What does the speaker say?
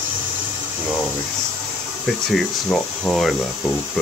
Nice. Pity it's not high level,